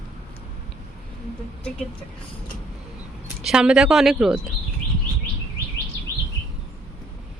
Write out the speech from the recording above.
সামনে দেখো অনেক রোদ।